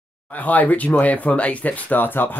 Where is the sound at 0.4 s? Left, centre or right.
Left.